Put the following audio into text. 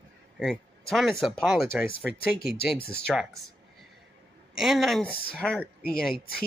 Thomas apologized for taking James's tracks. And I'm sorry I